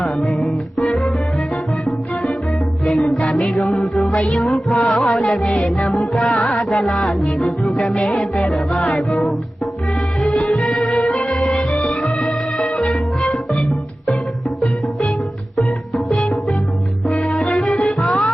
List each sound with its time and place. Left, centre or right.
0.0 s music: centre
2.8 s music: centre
4.7 s music: centre
4.9 s music: centre
5.9 s music: centre
10.5 s music: centre
16.0 s music: centre